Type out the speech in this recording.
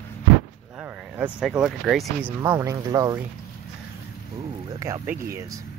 Alright, let's take a look at Gracie's morning glory. Ooh, look how big he is.